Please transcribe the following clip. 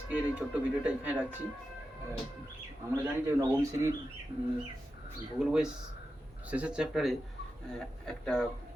আজকের এই ছোট্ট ভিডিওটা এখানে রাখছি। আমরা জানি যে নবম শ্রেণীর ভূগোল বইয়ের শেষের চ্যাপ্টারে একটা